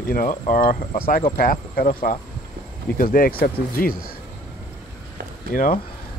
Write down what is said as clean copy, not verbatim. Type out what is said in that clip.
You know, or a psychopath, a pedophile, because they accepted Jesus. You know?